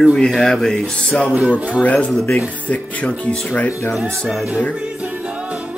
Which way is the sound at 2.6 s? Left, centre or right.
Left.